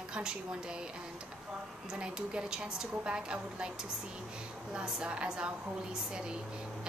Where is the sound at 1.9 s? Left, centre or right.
Centre.